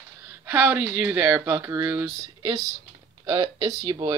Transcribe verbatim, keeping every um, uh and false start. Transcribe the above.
Howdy do there, buckaroos. It's, uh, it's your boy.